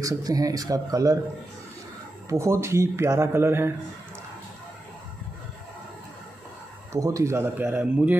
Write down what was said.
सकते हैं इसका कलर बहुत ही प्यारा कलर है, बहुत ही ज़्यादा प्यारा है। मुझे।